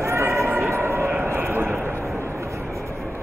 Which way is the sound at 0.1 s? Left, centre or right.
Right.